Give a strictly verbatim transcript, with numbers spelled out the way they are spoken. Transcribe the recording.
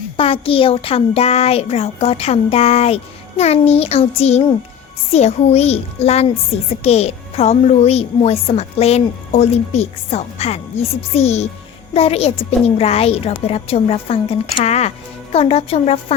ปาเกียวทำได้เราก็ทำได้ งานนี้เอาจริง เสี่ยหุย ลั่นศรีสะเกษพร้อมลุย มวยสมัครเล่น โอลิมปิก สองพันยี่สิบสี่ รายละเอียดจะเป็นอย่างไร เราไปรับชมรับฟังกันค่ะ ก่อนรับชมรับฟัง